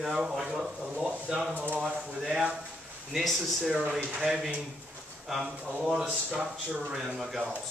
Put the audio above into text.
I got a lot done in my life without necessarily having a lot of structure around my goals.